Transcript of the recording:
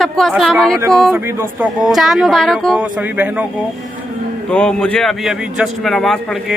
सबको अस्सलाम वालेकुम, सभी दोस्तों को, चांद मुबारक हो, सभी बहनों को। तो मुझे अभी अभी जस्ट मैं नमाज पढ़ के।